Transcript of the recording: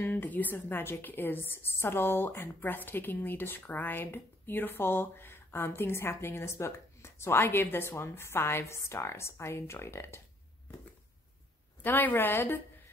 The use of magic is subtle and breathtakingly described. Beautiful things happening in this book. So I gave this one 5 stars. I enjoyed it. Then I read